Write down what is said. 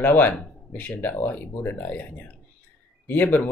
Melawan mission dakwah ibu dan ayahnya. Ia bermula.